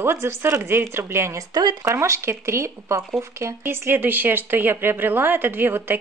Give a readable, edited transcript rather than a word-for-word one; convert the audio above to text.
Отзыв 49 рублей они стоят. В кармашке 3 упаковки. И следующее, что я приобрела, это две вот такие.